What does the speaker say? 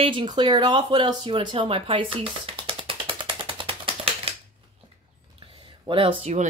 And clear it off. What else do you want to tell my Pisces? What else do you want